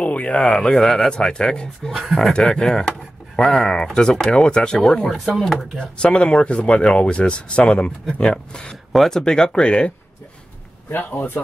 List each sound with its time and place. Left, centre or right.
0.0 s a sound: left
0.5 s speech: centre
5.1 s speech: centre
5.8 s speech: centre
8.9 s speech: centre
9.2 s speech: centre
10.9 s a man's voice: left